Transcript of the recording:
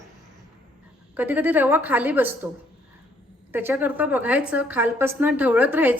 कधी कधी रवा खाली बसतो, त्याच्याकरता बघायचं खालपासनं ढवळत राहायचं.